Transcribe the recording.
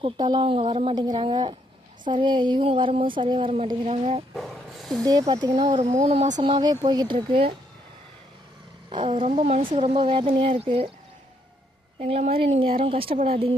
கூப்பிட்டாலும் அவங்க வர மாட்டேங்கிறாங்க. சர்வே இவங்க வரும்போது சர்வே வர மாட்டேங்கிறாங்க. இப்படியே பார்த்திங்கன்னா ஒரு 3 மாதமாகவே போய்கிட்டு இருக்கு. ரொம்ப மனசுக்கு ரொம்ப வேதனையாக இருக்குது. எங்களை மாதிரி நீங்கள் யாரும் கஷ்டப்படாதீங்க.